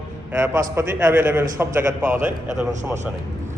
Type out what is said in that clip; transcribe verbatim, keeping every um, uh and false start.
পার্টসপাতি available সব জায়গায় পাওয়া যায়, এত কোনো সমস্যা নেই।